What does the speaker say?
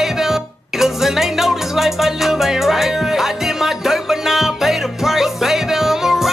Baby, and they know this life I live ain't right. I did my dirt, but now I pay the price. But baby, I'm a